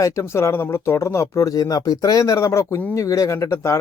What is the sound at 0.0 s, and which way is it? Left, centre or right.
Speech, left.